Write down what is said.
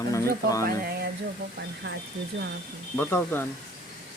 જો પપ્પાને અહીંયા, જો પપ્પાને હાથ, જો આંખ. બતાવતા.